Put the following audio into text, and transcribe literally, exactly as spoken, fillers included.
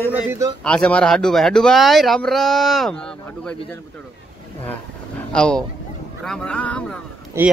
આ છે મારા હાડુભાઈ. હાડુભાઈ રામ રામ. હાડુભાઈ બીજાને. હા આવો. રામ રામ રામ. એ.